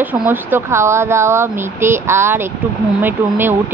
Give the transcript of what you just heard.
সমস্ত খাওয়া দাওয়া মিটে আর একটু ঘুমে টুমে উঠে।